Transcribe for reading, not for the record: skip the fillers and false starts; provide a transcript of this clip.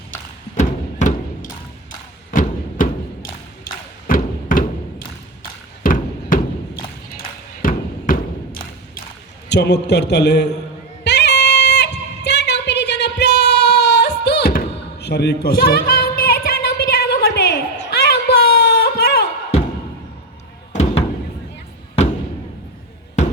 চমৎকার তালে প্যারেড 4 নং পিটির জন্য প্রস্তুত। শারীরিক কসরত। 16 কাউন্টে 4 নং পিটি আরম্ভ করবে। আরম্ভ করো।